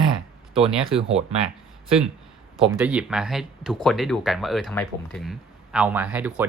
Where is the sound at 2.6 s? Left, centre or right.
Centre.